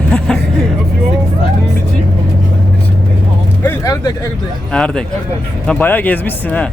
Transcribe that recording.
Afyon, Biçim. Hey, Erdek, Erdek. Erdek. Sen bayağı gezmişsin ha.